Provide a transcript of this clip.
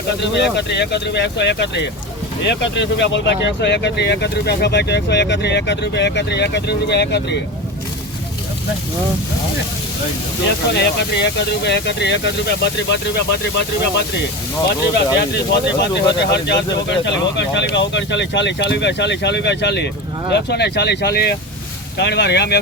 31 રૂપિયા, 31, 31 રૂપિયા, 131, 31 રૂપિયા બોલ બાકી, 131, 31 રૂપિયા સભાઈ, 131, 31 રૂપિયા, 31, 31 રૂપિયા, 31, 131, 31 રૂપિયા, 31, 31 રૂપિયા, 32, 32 રૂપિયા, 32, 32 રૂપિયા, 32, 32 રૂપિયા, 33, 34, 35, 37, 38, 39, 40, 39 રૂપિયા, 39, 40, 40 રૂપિયા, 40, 40 રૂપિયા, 40, 140, 40, ત્રણ વાર એમ.